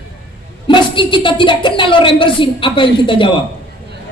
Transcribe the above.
Meski kita tidak kenal orang yang bersin, apa yang kita jawab?